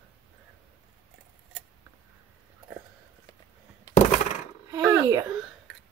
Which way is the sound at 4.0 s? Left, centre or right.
Left.